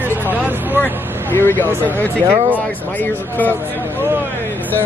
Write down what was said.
Here we go. What's up, OTK Vlogs? My ears are cooked.